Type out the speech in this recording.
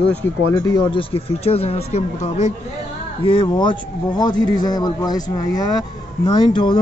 जो इसकी क्वालिटी और जो इसके फ़ीचर्स हैं उसके मुताबिक ये वॉच बहुत ही रीज़नेबल प्राइस में आई है। 9,000।